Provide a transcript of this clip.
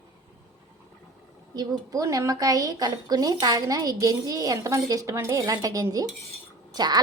ఈ ఉప్పు నిమ్మకాయ కలుపుకుని తాగిన ఈ గంజి ఎంతమందికి ఇష్టమండి? ఇలాంటి గంజి చాలా.